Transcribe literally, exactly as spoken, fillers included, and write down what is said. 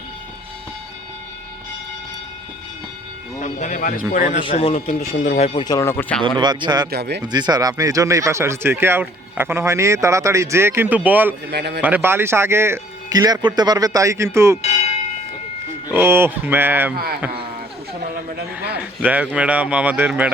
আমাদের সুমন অত্যন্ত সুন্দরভাবে পরিচালনা করছে। আমার video ধন্যবাদ স্যার। নিতে হবে। জি স্যার, আপনি এই জন্য এই পাশে আসছে। কে আউট এখনো হয়নি, তাড়াতাড়ি যে কিন্তু বল মানে বালিশ আগে ক্লিয়ার করতে পারবে তাই কিন্তু। ও ম্যাম, কুশনালা ম্যাডামই। যাই হোক ম্যাডাম, আমাদের ম্যাডাম।